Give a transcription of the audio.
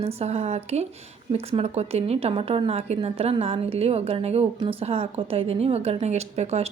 ಸಹ ಹಾಕಿ ಮಿಕ್ಸ್ ಮಾಡ್ಕೋತೀನಿ. ಟೊಮೊಟೊ ಹಣ್ಣು ಹಾಕಿದ ನಂತರ ನಾನಿಲ್ಲಿ ಒಗ್ಗರಣೆಗೆ ಉಪ್ಪನ್ನು ಸಹ ಹಾಕೋತಾ ಇದ್ದೀನಿ. ಒಗ್ಗರಣೆಗೆ ಎಷ್ಟು ಬೇಕೋ ಅಷ್ಟು.